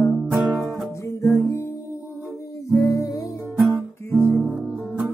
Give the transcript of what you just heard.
जिन्दगी।